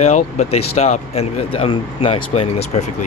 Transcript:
But they stop, and I'm not explaining this perfectly.